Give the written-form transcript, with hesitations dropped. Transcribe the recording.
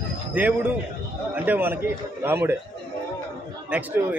దేవుడు అంటే మనకి రాముడే. నెక్స్ట్.